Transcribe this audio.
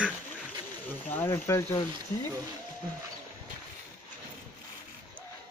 Der eine fällt schon tief.